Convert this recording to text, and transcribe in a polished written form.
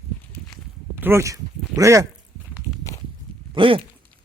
Dur bakayım. Buraya gel. Buraya gel.